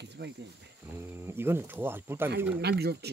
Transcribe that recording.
이거는 좋아. 불땀이 좋아.